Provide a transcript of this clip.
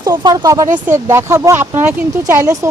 সোফার কভারের সেট দেখাবো। আপনারা কিন্তু চাইলে।